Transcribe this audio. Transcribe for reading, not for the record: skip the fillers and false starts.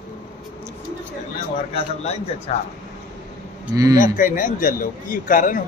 देखलें, भरका सब लाइन छै। अच्छा, कहने ने जललो, की कारण?